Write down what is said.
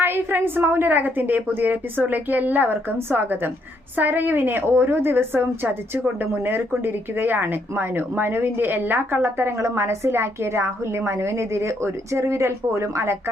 Hi friends, മൗനരാഗത്തിന്റെ പുതിയൊരു എപ്പിസോഡിലേക്ക് എല്ലാവർക്കും സ്വാഗതം. സരയുവിനെ ഓരോ ദിവസവും ചതിച്ചുകൊണ്ട് മുന്നേറിക്കൊണ്ടിരിക്കുകയാണ് മനു. മനുവിന്റെ എല്ലാ കള്ളത്തരങ്ങളും മനസ്സിലാക്കിയ രാഹുലിന് മനുവിനെതിരെ ഒരു ചെറുവിരൽ പോലും